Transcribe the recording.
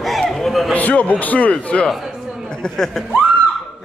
Все, буксует, все.